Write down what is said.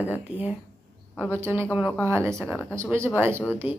जाती है। और बच्चों ने कमरों का हाल ऐसा कर रखा है। सुबह से बारिश होती।